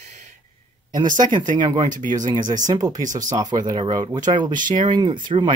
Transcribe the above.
And the second thing I'm going to be using is a simple piece of software that I wrote, which I will be sharing through my